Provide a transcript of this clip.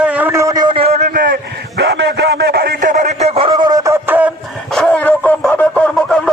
Union ইউনিয়নে, গ্রামে গ্রামে, বাড়িতে বাড়িতে, ঘরে ঘরে যাচ্ছেন, সেই রকম ভাবে কর্মকাণ্ড।